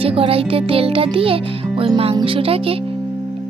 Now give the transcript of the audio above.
কড়াইতে তেলটা দিয়ে ওই মাংসটাকে।